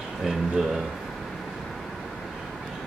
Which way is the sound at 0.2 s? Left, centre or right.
Centre.